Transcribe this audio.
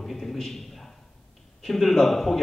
된 것입니다. 힘들다고 포기.